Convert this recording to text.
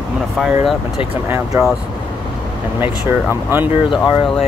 I'm gonna fire it up and take some amp draws and make sure I'm under the RLA.